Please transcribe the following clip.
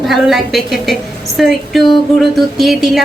ভালো লাগবে খেতে। সো একটু গুঁড়ো দুধ দিয়ে দিলাম।